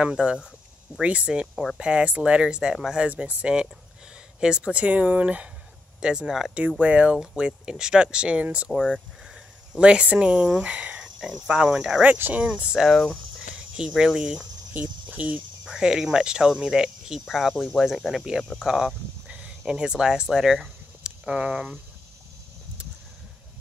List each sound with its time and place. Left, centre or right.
0.0 s speech: centre
1.5 s speech: centre
1.8 s speech: centre
3.1 s speech: right
5.9 s speech: centre
6.8 s speech: right
8.7 s speech: centre
9.3 s speech: centre
12.4 s speech: right
12.9 s speech: centre
13.4 s speech: centre
14.7 s speech: right
15.6 s speech: centre